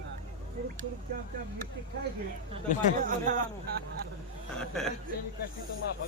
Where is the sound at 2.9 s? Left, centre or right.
Right.